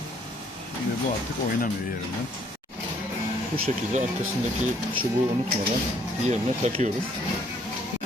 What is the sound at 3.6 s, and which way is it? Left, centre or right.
Speech, right.